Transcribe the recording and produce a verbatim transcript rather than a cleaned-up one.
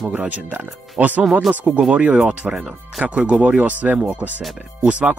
Rođendana. O svom odlasku govorio je otvoreno, kako je govorio o svemu oko sebe. U svakom